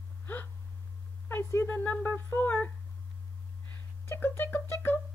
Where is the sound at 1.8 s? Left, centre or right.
Left.